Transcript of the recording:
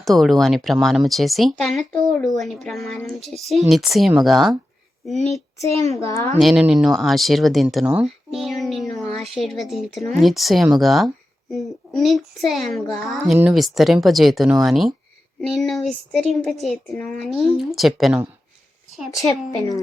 తోడు అని ప్రమాణము చేసి, తన తోడు అని ప్రమాణం చేసి, నిశ్చయముగా నిశ్చయముగా నేను నిన్ను ఆశీర్వదింతును, నేను నిన్ను ఆశీర్వదింతును, నిశ్చయముగా నిశ్చయముగా నిన్ను విస్తరింపజేతును అని నిన్ను విస్తరింపచేతును అని చెప్పెను. చెప్పెను.